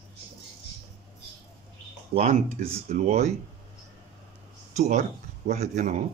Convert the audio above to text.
وعند ال Y two arc، واحد هنا اهو.